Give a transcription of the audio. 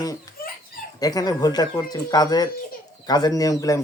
এখানে ভুলটা করছেন, কাজের নিয়মগুলো আমি।